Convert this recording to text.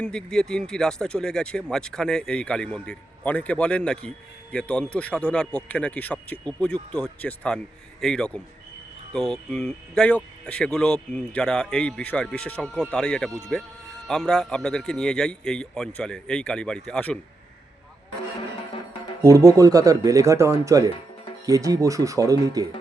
দিক দিয়ে তিনটি রাস্তা চলে গেছে, মাঝখানে এই কালী মন্দির। অনেকে বলেন নাকি যে তন্ত্র সাধনার পক্ষে নাকি সবচেয়ে উপযুক্ত হচ্ছে স্থান এই রকম। তো যাই হোক, সেগুলো যারা এই বিষয়ের বিশেষজ্ঞ তারাই এটা বুঝবে। আমরা আপনাদেরকে নিয়ে যাই এই অঞ্চলে, এই কালীবাড়িতে। আসুন। পূর্ব কলকাতার বেলেঘাটা অঞ্চলের কেজি বসু সরণিতে।